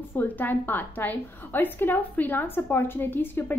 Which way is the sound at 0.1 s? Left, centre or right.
Left.